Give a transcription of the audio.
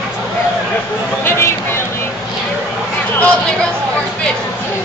Did he really? Oh, there goes more fish.